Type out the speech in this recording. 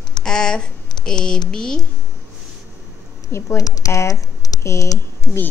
F A B. Ni pun F A B.